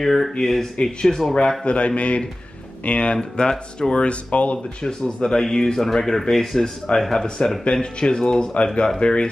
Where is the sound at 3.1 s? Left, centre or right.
Left.